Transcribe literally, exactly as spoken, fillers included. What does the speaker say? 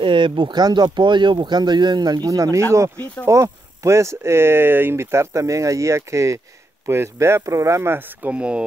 Eh, buscando apoyo, buscando ayuda en algún amigo o pues eh, invitar también allí a que pues vea programas como